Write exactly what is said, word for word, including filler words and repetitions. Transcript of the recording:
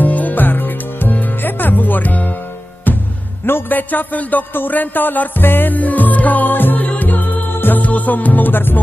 Oberg, Epävuori. Nog vet jag full doktoren talar svenska. Jag så som modersmål.